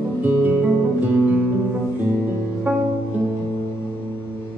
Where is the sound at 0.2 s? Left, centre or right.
Right.